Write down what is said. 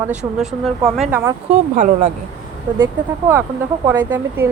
সুন্দর সুন্দর কমেন্ট আমার খুব ভালো লাগে। তো দেখতে থাকো। এখন দেখো কড়াইতে আমি তেল।